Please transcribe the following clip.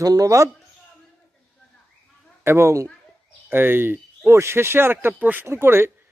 ধন্যবাদ। এবং এই শেষে আর একটা প্রশ্ন করে।